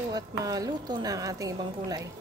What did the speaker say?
At maluto na ang ating ibang gulay.